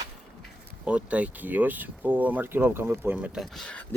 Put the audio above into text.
Отакі ось, по маркировкам ви поймете.